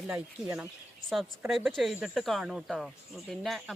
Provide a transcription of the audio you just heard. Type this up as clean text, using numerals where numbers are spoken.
Like ചെയ്യണം, subscribe ചെയ്തിട്ട് കാണൂ കേട്ടോ. പിന്നെ.